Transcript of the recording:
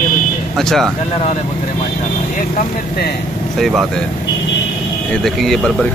अच्छा, कलर वाले बकरे माशाल्लाह ये कम मिलते हैं। सही बात है। ये देखें, ये बर्बरी।